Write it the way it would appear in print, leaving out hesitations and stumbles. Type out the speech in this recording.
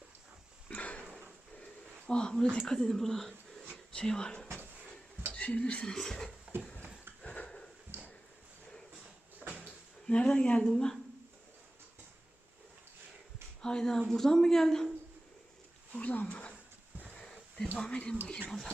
Ah, buraya dikkat edin, burada şey var. Düşebilirsiniz. Nereden geldim ben? Hayda, buradan mı geldim? Buradan mı? Devam edeyim bakayım buradan.